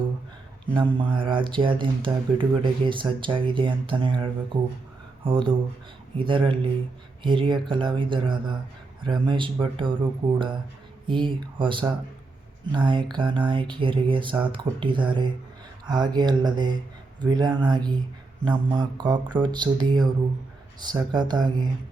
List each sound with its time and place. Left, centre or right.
0.7 s speech: centre